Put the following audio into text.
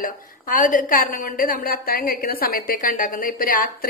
ആ ഒരു കാരണം കൊണ്ട് നമ്മൾ അത്താഴം കഴിക്കുന്ന സമയത്തേക്കാണ് ഉണ്ടാക്കുന്നത്. ഇപ്പൊ രാത്രി.